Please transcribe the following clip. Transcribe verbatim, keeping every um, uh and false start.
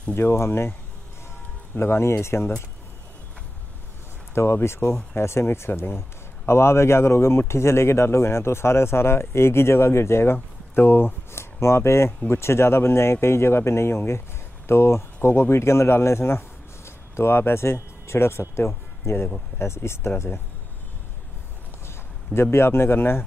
जो हमने लगानी है इसके अंदर। तो अब इसको ऐसे मिक्स कर लेंगे। अब आप क्या करोगे, मुट्ठी से लेके डालोगे ना तो सारा सारा एक ही जगह गिर जाएगा, तो वहाँ पे गुच्छे ज़्यादा बन जाएंगे, कई जगह पे नहीं होंगे। तो कोकोपीट के अंदर डालने से ना तो आप ऐसे छिड़क सकते हो, ये देखो ऐसे इस तरह से जब भी आपने करना है।